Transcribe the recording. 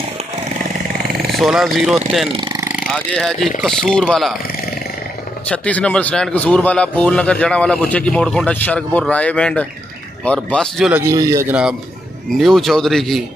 1603। आगे है जी कसूर वाला, 36 नंबर स्टैंड कसूर वाला, फूल नगर, जड़ावाला, बुच्चे की मोड़, खुंडा, शरकपुर, रायविंड। और बस जो लगी हुई है जनाब न्यू चौधरी की।